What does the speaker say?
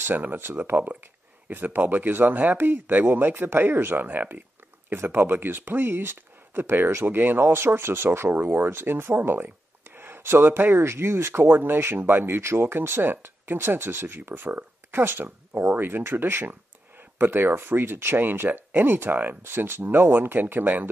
Sentiments of the public. If the public is unhappy, they will make the payers unhappy. If the public is pleased, the payers will gain all sorts of social rewards informally. So the payers use coordination by mutual consent, consensus if you prefer, custom, or even tradition. But they are free to change at any time, since no one can command the